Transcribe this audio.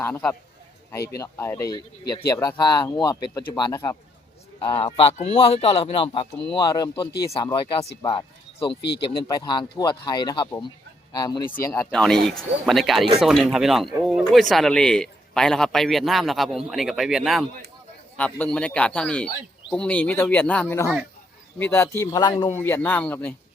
นะครับ ให้พี่น้องได้เปรียบเทียบราคางัวเป็นปัจจุบันนะครับ ฝากกลุ่มงัวคือเก่าแล้วครับพี่น้องฝากกลุ่มงัวเริ่มต้นที่ 390 บาท ส่งฟรีเก็บเงินปลายทางทั่วไทยนะครับผม มูนิเสียงอาจจะเอานี่อีกบรรยากาศอีกโซนหนึ่งครับพี่น้องโอ้ยซาลาเล่ไปแล้วครับไปเวียดนามแล้วครับผมอันนี้ก็ไปเวียดนาม ครับเบิ่งบรรยากาศทางนี้กลุ่มนี้มีแต่เวียดนามพี่น้อง มีแต่ทีมพลังหนุ่มเวียดนามครับนี่